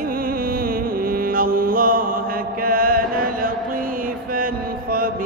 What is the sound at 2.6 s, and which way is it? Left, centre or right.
Chant, right.